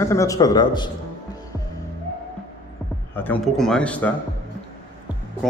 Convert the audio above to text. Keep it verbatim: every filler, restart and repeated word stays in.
Metros quadrados, até um pouco mais, tá? Com